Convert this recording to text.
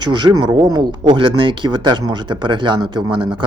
Чужим Ромул, огляд на який ви теж можете переглянути в мене на